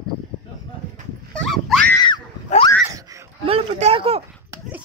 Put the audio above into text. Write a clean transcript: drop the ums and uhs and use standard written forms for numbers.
मतलब देखो।